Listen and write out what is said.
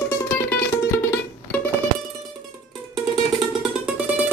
(no speech)